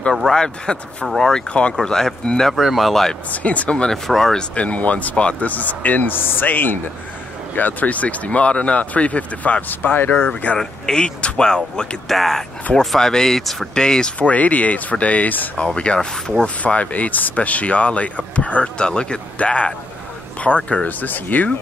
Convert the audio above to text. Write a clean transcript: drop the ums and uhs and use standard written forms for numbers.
Arrived at the Ferrari Concourse. I have never in my life seen so many Ferraris in one spot. This is insane. We got a 360 Modena, 355 Spider, we got an 812, look at that. 458s for days, 488s for days. Oh, we got a 458 Speciale Aperta, look at that. Parker, is this you?